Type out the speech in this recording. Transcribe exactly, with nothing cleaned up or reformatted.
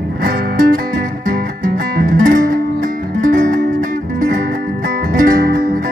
(no speech)